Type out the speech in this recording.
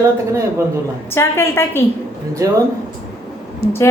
होतं की नाही पण तुला? चहा केलता की. जेवण?